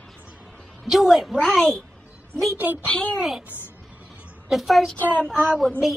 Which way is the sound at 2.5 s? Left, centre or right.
Right.